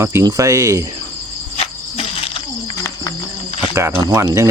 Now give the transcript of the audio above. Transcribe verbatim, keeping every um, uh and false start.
มาผิงไฟ อากาศร้อนๆจัง